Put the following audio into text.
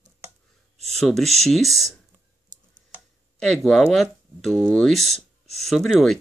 sobre x é igual a 2 sobre 8.